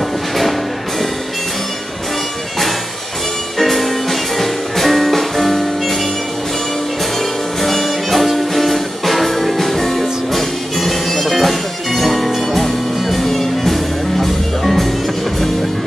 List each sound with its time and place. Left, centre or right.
3.5 s music: centre
7.6 s music: centre